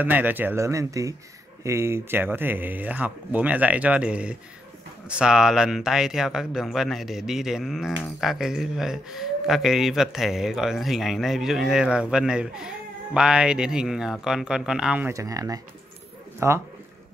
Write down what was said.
Này là trẻ lớn lên tí thì trẻ có thể học bố mẹ dạy cho để sờ lần tay theo các đường vân này để đi đến các cái vật thể gọi là hình ảnh này. Ví dụ như đây là vân này bay đến hình con ong này chẳng hạn này. Đó.